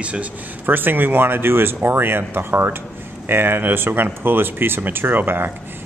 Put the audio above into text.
First thing we want to do is orient the heart, and so we're going to pull this piece of material back.